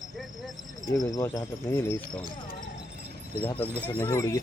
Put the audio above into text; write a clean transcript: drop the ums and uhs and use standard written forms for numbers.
योगेश भाऊच्या हातात नाही नेलं हिसकावून, त्याच्या हातात बसत नाही एवढी.